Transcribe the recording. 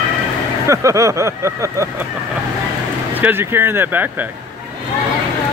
It's because you're carrying that backpack.